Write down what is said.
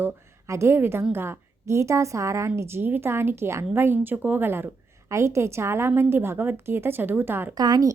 అదేవిధంగా గీతాసారాన్ని జీవితానికి అన్వయించుకోగలరు. అయితే చాలామంది భగవద్గీత చదువుతారు. కానీ